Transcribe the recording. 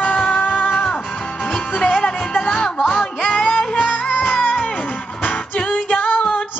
見つめられたらもう yeah 授業。